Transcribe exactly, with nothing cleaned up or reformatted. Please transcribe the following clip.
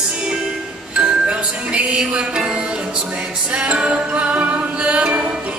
Rose and me were pulling specks up on the